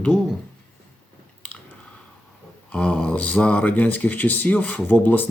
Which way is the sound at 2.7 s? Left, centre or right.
Left.